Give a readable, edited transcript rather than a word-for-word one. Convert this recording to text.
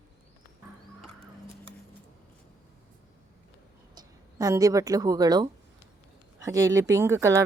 ನಂದಿ ಬಟ್ಲು ಹೂಗಳು. ಹಾಗೆ ಇಲ್ಲಿ ಪಿಂಕ್ ಕಲರ್.